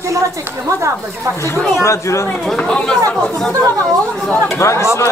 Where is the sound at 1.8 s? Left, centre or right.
Left.